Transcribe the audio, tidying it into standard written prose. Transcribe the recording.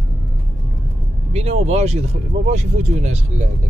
بينا ما بغاوش يدخل، ما بغاوش يفوتوناش، خلا هذاك.